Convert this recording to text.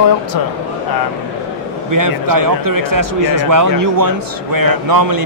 Diopter. We have diopter accessories as well, new ones, where normally